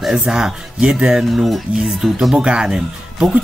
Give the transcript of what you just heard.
za jednu jízdu tobogánem. Pokud